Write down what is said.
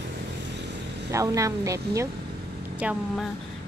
Lâu năm đẹp nhất trong.